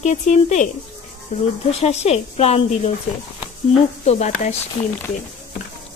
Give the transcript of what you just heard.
চিনতে, রুদ্ধশ্বাসে প্রাণ দিল যে মুক্ত বাতাস কিনতে।